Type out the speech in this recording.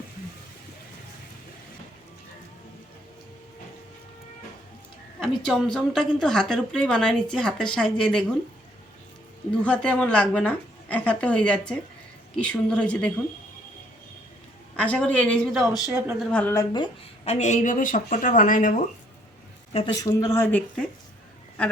আমি চমচমটা কিন্তু হাতের উপরেই বানায় নিচ্ছি, হাতের সাইজে দেখুন, দু হাতে এমন লাগবে না, এক হাতে হয়ে যাচ্ছে। কি সুন্দর হয়েছে দেখুন। আশা করি এই রেসিপিটা অবশ্যই আপনাদের ভালো লাগবে। আমি এইভাবে সবকটা বানায় নেব যাতে সুন্দর হয় দেখতে। আর